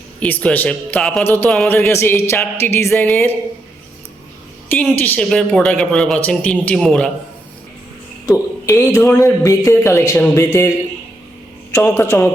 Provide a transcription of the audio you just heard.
Square shape. তো আপাতত আমাদের কাছে এই চারটি ডিজাইনের তিনটি শেপের প্রোডাক্ট আপনারা পাচ্ছেন, তিনটি মোড়া। তো এই ধরনের বেতের কালেকশন, বেতের চমৎকার চমৎকার।